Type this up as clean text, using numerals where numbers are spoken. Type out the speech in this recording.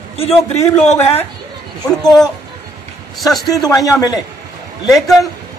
कि जो गरीब लोग हैं उनको सस्ती दवाइयां मिले, लेकिन।